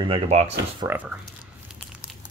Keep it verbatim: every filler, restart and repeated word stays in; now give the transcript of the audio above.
Mega boxes forever.